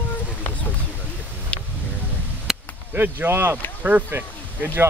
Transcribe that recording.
Maybe this way so you're not hitting the mirror in there. Good job. Perfect. Good job.